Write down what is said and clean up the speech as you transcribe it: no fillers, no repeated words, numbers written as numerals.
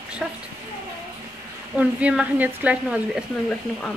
Geschafft. Und wir machen jetzt gleich noch, also wir essen dann gleich noch.